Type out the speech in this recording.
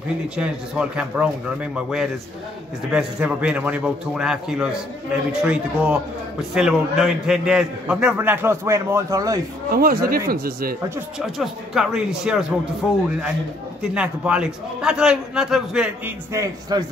Completely changed this whole camp around, you know what I mean? My weight is the best it's ever been. I'm only about 2.5 kilos, maybe 3 to go, but still about 9-10 days. I've never been that close to weight in my whole entire life. And what is the difference, is it? I just got really serious about the food and didn't act the bollocks. Not that I was eating steaks, slices.